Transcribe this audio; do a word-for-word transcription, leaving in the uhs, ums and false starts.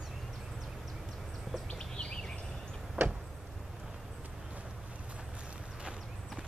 (no speech)